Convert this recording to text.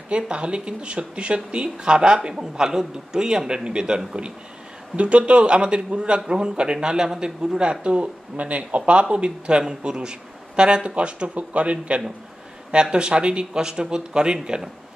তাহলে কিন্তু সত্যি সত্যি খারাপ এবং ভালো দুটোই আমরা নিবেদন করি। দুটো তো আমাদের গুরুরা গ্রহণ করেন, নাহলে আমাদের গুরুরা এত মানে অপাপবিদ্ধ এমন পুরুষ, তারা এত কষ্ট ভোগ করেন কেন, এত শারীরিক কষ্টবোধ করেন কেন?